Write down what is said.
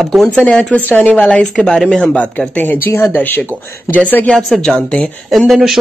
अब कौन सा नया ट्विस्ट आने वाला है इसके बारे में हम बात करते हैं। जी हाँ दर्शकों, जैसा कि आप सब जानते हैं इन दिनों शो